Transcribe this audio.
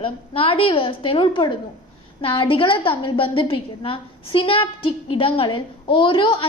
നാഡീവ്യവസ്ഥയിൽ ഉൾപ്പെടുന്നു. നാഡികളെ തമ്മിൽ ബന്ധിപ്പിക്കുന്ന സിനാപ്റ്റിക് ഇടങ്ങളിൽ ഓരോ